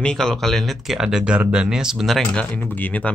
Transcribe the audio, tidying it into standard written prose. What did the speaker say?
Ini kalau kalian lihat kayak ada gardannya, sebenarnya enggak, ini begini.